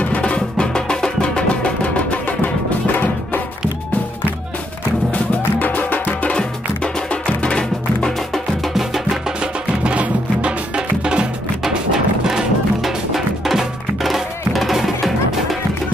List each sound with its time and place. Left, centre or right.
0.0 s music: left
5.1 s music: left
6.3 s music: centre
8.7 s music: centre
9.4 s music: right
11.6 s music: centre